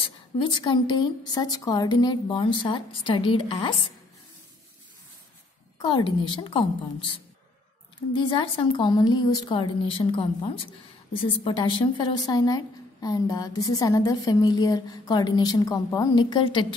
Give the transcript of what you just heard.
Which contain such coordinate bonds are studied as coordination compounds. These are some commonly used coordination compounds. This is potassium ferrocyanide, and this is another familiar coordination compound, nickel